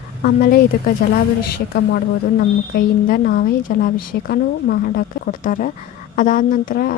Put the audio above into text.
ಆಮೇಲೆ ಇದಕ್ಕೆ ಜಲಾಭಿಷೇಕ ಮಾಡ್ಬೋದು. ನಮ್ಮ ಕೈಯಿಂದ ನಾವೇ ಜಲಾಭಿಷೇಕನೂ ಮಾಡಕ್ಕೆ ಕೊಡ್ತಾರೆ. ಅದಾದ ನಂತರ.